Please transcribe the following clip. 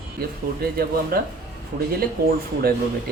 গিয়ে ফুডে যাব আমরা, ফুডে গেলে কোল্ড ফুড অ্যাগ্রোভেট।